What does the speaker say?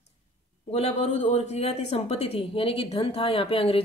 गोला बारूद और क्या थी, संपत्ति थी, यानी कि धन था यहाँ पे अंग्रेजों।